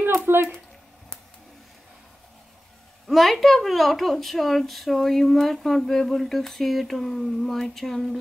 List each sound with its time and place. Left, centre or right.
0.3 s speech: right
3.1 s speech: centre